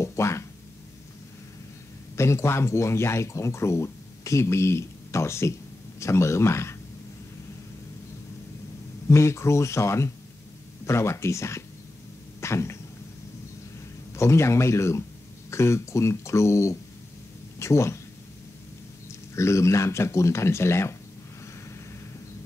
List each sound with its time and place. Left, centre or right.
0.0 s music: left
2.1 s speech: left
9.1 s speech: left
12.4 s cough: left
14.1 s speech: left
19.0 s speech: left